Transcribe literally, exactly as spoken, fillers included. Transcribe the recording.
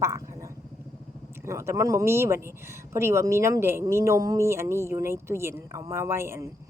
ปากหั้นนะ เนาะแต่มันบ่มีบัดนี้ พอดีว่ามีน้ำแดงมีนมมีอันนี้อยู่ในตู้เย็นเอามาไว้อัน